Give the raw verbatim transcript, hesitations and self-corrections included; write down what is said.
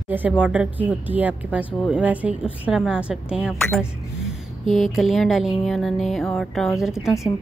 जैसे बॉर्डर की होती है आपके पास, वो वैसे ही उस तरह बना सकते हैं। आपके पास ये कलियां डाली हुई हैं उन्होंने और ट्राउज़र कितना सिंपल।